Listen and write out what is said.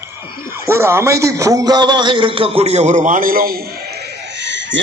ஒரு அமைதி பூங்காவாக இருக்கக்கூடிய ஒரு மாநிலம்.